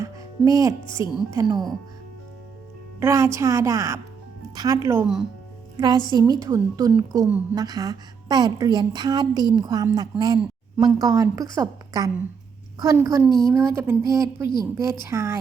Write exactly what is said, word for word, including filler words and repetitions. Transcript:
เมษสิงห์ธนู ราชาดาบธาตุลม ราศีมิถุนตุลกุมนะคะแปดเหรียญธาตุดินความหนักแน่น มังกรพฤษภกัน คนคนนี้ไม่ว่าจะเป็นเพศผู้หญิงเพศชาย